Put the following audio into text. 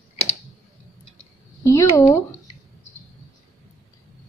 U.